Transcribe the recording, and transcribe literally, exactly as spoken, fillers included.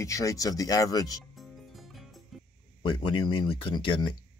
Traits of the average. Wait, what do you mean we couldn't get any?